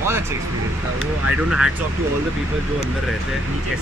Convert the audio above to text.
बहुत अच्छा एक्सपीरियंस था वो। I don't know, hats off to all the people जो अंदर रहते हैं। नीचे।